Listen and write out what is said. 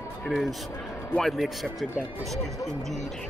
It is widely accepted that this is indeed